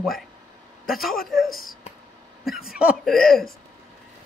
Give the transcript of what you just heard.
Way. That's all it is. That's all it is.